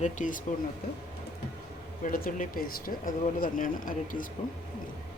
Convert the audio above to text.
അര ടീസ്പൂണിനകത്ത് വെളുത്തുള്ളി പേസ്റ്റ്, അതുപോലെ തന്നെയാണ് അര ടീസ്പൂൺ.